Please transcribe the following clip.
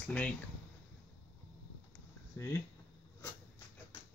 Link. See?